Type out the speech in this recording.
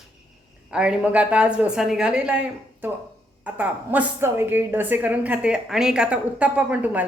आणि मग आता आज डोसा निघालेला आहे, तो आता मस्त वेगळी डोसे करून खाते. आणि एक आता उत्ताप्पा पण तुम्हाला.